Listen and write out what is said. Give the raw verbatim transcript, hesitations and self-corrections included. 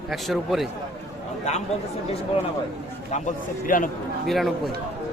একশোর উপরে। দাম বলতেছে বেশি বলো না ভাই, দাম বলতেছে বিরানব্বই। বিরানব্বই।